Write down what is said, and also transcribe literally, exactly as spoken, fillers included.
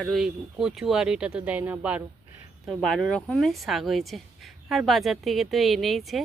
ওই কচু আর ওইটা তো দেয় না, বারো, তো বারো রকমের শাক হয়েছে। আর বাজার থেকে তো এনেইছে।